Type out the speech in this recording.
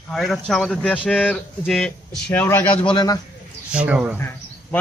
আর এটা হচ্ছে আমাদের দেশের যে শেওড়া গাছ বলে না, শেওড়া। হ্যাঁ।